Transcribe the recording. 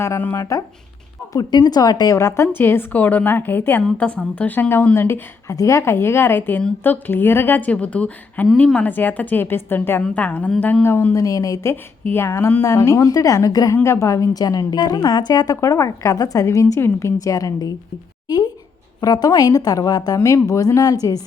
అనమాట. పుట్టిన చోటే వ్రతం చేసుకోవడం నాకైతే ఎంత సంతోషంగా ఉందండి. అదిగాక అయ్యగారు అయితే ఎంతో క్లియర్గా చెబుతూ అన్నీ మన చేత చేపిస్తుంటే అంత ఆనందంగా ఉంది. నేనైతే ఈ ఆనందాన్ని భగవంతుడి అనుగ్రహంగా భావించానండి. నా చేత కూడా ఒక కథ చదివించి వినిపించారండి. ఈ వ్రతం అయిన తర్వాత మేము భోజనాలు చేసి.